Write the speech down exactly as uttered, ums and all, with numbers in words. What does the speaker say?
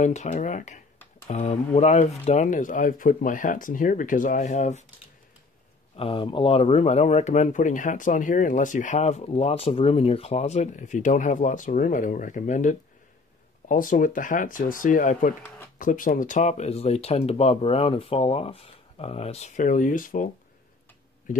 Tie rack. Um, what I've done is I've put my hats in here because I have um, a lot of room. I don't recommend putting hats on here unless you have lots of room in your closet. If you don't have lots of room, I don't recommend it. Also with the hats, you'll see I put clips on the top as they tend to bob around and fall off. Uh, it's fairly useful.